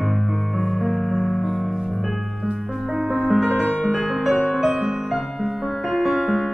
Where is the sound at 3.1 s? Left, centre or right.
Centre.